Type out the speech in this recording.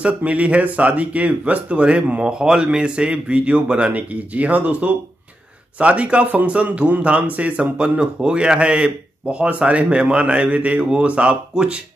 फुर्सत मिली है शादी के व्यस्त भरे माहौल में से वीडियो बनाने की। जी हाँ दोस्तों, शादी का फंक्शन धूमधाम से संपन्न हो गया है। बहुत सारे मेहमान आए हुए थे, वो साहब कुछ।